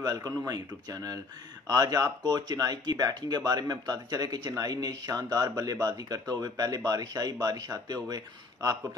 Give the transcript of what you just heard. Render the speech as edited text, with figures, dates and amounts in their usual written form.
Welcome to my YouTube channel. आज आपको चेन्नई की बैटिंग के बारे में बताते चले कि चेन्नई ने शानदार बल्लेबाजी करते हुए पहले बारिश आई, बारिश आते हुए आपको।